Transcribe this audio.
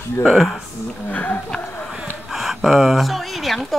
受益良多。